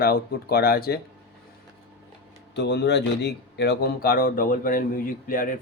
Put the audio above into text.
Output করা আছে। তো বন্ধুরা, যদি এরকম কারো double panel music প্লেয়ারের